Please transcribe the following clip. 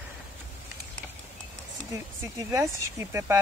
Se tivesses que preparar.